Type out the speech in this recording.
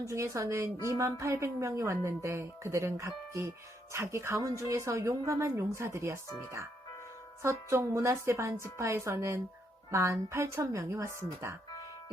중에서는 20,800명이 왔는데 그들은 각기 자기 가문 중에서 용감한 용사들이었습니다. 서쪽 므낫세 반 지파에서는 18,000명이 왔습니다.